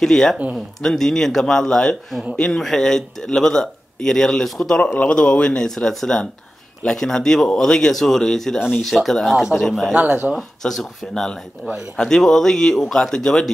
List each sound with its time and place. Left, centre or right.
0.0 s speech: centre
4.9 s speech: left; by 9.9 s centre
9.9 s speech: right
10.3 s speech: centre